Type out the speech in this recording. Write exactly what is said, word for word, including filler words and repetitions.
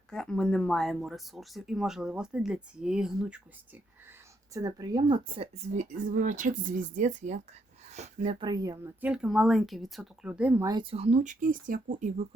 Ми не маємо ресурсів і можливостей для цієї гнучкості. Це неприємно, це, вибачайте, звіздець як неприємно. Тільки маленький відсоток людей має цю гнучкість, яку і використовують.